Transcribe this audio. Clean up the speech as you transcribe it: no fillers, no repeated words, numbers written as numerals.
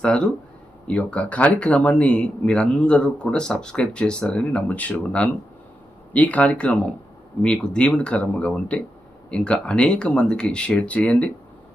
ఈ యొక్క కార్యక్రమాన్ని మీరందరూ కూడా సబ్స్క్రైబ్ చేస్తారని నమ్ముచు ఉన్నాను. ఈ కార్యక్రమం మీకు దీవెనకరముగా ఉంటే ఇంకా అనేక మందికి షేర్ చేయండి.